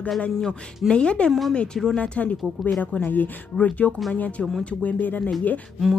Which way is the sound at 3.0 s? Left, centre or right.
Left.